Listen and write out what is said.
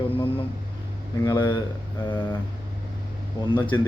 ഒന്നൊന്നും നിങ്ങൾ ഒന്നും.